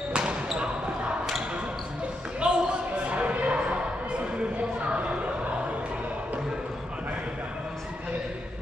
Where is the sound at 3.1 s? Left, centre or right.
Right.